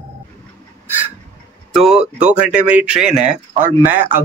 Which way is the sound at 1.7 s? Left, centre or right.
Centre.